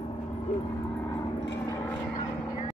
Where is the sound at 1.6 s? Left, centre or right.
Centre.